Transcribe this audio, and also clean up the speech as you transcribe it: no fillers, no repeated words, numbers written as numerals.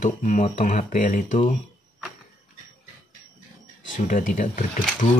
Untuk memotong HPL itu sudah tidak berdebu.